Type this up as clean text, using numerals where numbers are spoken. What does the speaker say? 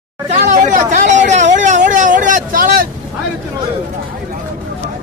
ചാള ഓടിയാ, ചാള ഓടിയാ, ഓടിയാ, ഓടിയാ, ഓടിയാ, ചാള.